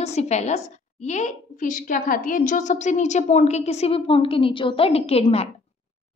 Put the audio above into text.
सिफेलस। ये फिश क्या खाती है, जो सबसे नीचे पॉन्ड के, किसी भी पॉन्ड के नीचे होता है डिकेड मैटर।